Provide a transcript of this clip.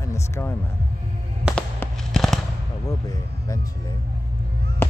In the sky, man. It will be eventually.